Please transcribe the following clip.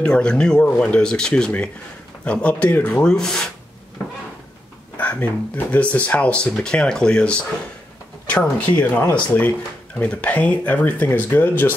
Or their newer windows, excuse me. Updated roof. I mean, this house mechanically is turnkey, and honestly, I mean, the paint, everything is good. Just